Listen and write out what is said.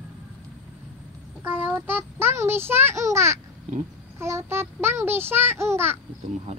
Kalau terbang bisa enggak? Hmm? Kalau terbang bisa enggak? Itu mah.